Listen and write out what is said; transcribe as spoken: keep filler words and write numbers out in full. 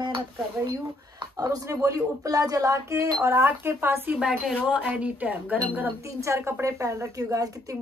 मेहनत कर रही हूँ। और उसने बोली उपला जला के और आग के पास ही बैठे रहो एनी टाइम, गरम गरम तीन चार कपड़े पहन रखी हूँ गाइस, कितनी।